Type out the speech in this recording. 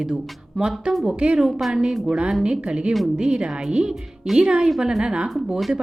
మొత్తం ఒకే రూపాన్ని గుణాన్ని కలిగి ఉంది ఈ రాయి. ఈ రాయి వలన నాకు.